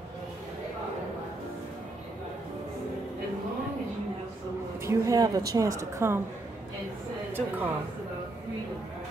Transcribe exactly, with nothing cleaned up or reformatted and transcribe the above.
If you have a chance to come, do come.